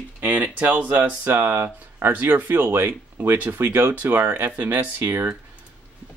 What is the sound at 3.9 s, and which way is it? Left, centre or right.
Speech, right.